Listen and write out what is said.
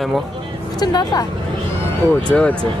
Юм уу? 37. Оо, зөө.